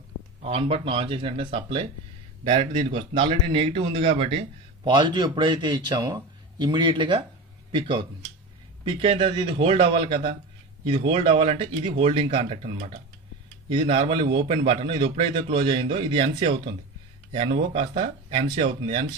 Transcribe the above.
On button on చేసిన వెంటనే supply direct దీనికి వస్తుంది. ఆల్రెడీ నెగిటివ్ ఉంది కాబట్టి పాజిటివ్ ఎప్పుడైతే ఇచ్చామో ఇమీడియట్లీగా పిక్ అవుతుంది. పిక్ అయిన తర్వాత ఇది హోల్డ్ అవ్వాలి కదా, ఇది హోల్డ్ అవ్వాలంటే ఇది హోల్డింగ్ కాంటాక్ట్ అనమాట. ఇది normally open button, ఇది ఎప్పుడైతే క్లోజ్ అయిందో ఇది ఎన్సీ అవుతుంది, ఎన్ఓ కాస్త ఎన్సీ అవుతుంది. ఎన్సీ.